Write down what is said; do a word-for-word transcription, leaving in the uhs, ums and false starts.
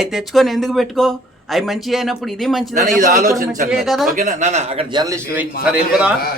అవి తెచ్చుకొని ఎందుకు పెట్టుకో? అవి మంచి అయినప్పుడు ఇది మంచిది నాన్న, ఇది అయినప్పుడు అవి కూడా మంచియే ఆలోచించండి మరి. కదా. ఓకేనా నాన్న? అక్కడ జర్నలిస్ట్ వెయిట్. సరే, వెళ్ళిపోదామా?